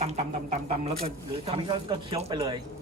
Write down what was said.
ตำตำตำตำตำแล้วก็ หรือถ้าไม่ก็เคี้ยวไปเลย